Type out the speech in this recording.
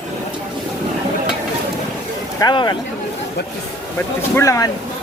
काय भाव गेला? 32. 32. कुठला माल?